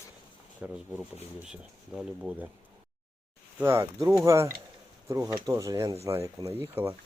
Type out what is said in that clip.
Ще розберу, подивлюся. Далі буде. Так, друга. Друга теж, я не знаю, як вона їхала.